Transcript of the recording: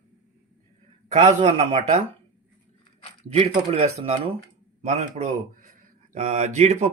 కాజు అన్నమాట. జీడిపప్పులు వేస్తున్నాను. మనం ఇప్పుడు జీడిపప్పు.